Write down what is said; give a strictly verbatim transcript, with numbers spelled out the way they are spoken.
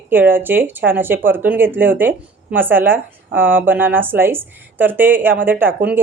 केळाचे छान असे परतून घेतले होते मसाला बनाना स्लाईस, तर ते यामध्ये टाकून घे.